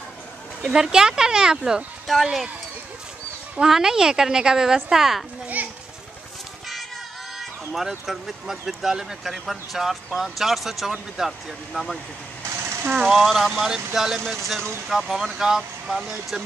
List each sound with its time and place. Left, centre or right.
0.7 s a woman's voice: centre
2.0 s speech: centre
3.5 s a woman's voice: centre
5.6 s children playing: right
7.3 s a sound: centre
8.1 s speech: centre
12.5 s a sound: right
12.9 s speech: centre